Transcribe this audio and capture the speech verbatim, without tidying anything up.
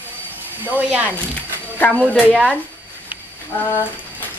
Doyan. Kamu doyan? Uh,